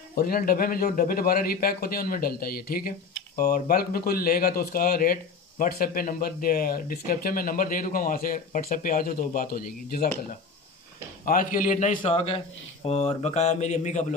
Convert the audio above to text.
Original डब्बे में जो डब्बे दोबारा रीपैक होते हैं उनमें डलता है ये, ठीक है। और बल्क में कोई लेगा तो उसका रेट व्हाट्सएप पे नंबर डिस्क्रिप्शन में नंबर दे दूँगा, वहाँ से व्हाट्सएप पे आ जाओ तो बात हो जाएगी। जज़ाकल्लाह। आज के लिए इतना ही स्टॉक है और बकाया मेरी अम्मी का।